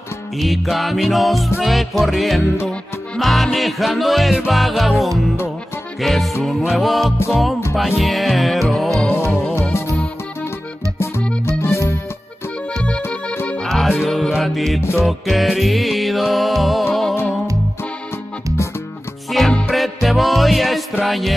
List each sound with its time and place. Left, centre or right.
0.4 s music: centre
9.5 s music: left
11.4 s music: left
12.7 s accordion: centre
13.8 s music: centre
19.3 s music: centre